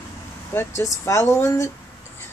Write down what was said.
But just following the